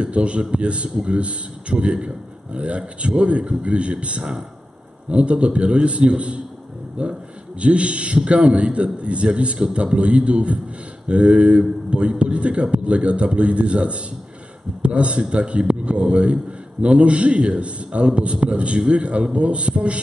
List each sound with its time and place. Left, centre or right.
0.0 s a man's voice: right
5.1 s a man's voice: right